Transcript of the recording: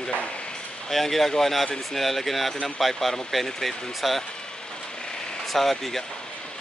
Ganun. Kaya ang ginagawa natin is nilalagyan natin ng pipe para mag-penetrate dun sa biga.